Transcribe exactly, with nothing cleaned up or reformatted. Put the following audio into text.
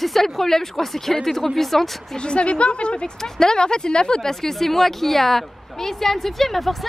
C'est ça le problème, je crois, c'est qu'elle était trop puissante. Je savais pas en fait, je pas fait exprès. Non, non, mais en fait, c'est de ma faute parce que c'est moi qui a. Mais c'est Anne-Sophie, elle m'a forcé.